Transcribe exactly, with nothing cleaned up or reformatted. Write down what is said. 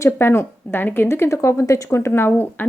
చెప్పాను, దానికి ఎందుకు ఇంత కోపం తెచ్చుకుంటున్నావు అని.